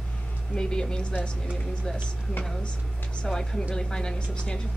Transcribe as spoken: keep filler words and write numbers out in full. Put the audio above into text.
Maybe it means this, maybe it means this, who knows? So I couldn't really find any substantial.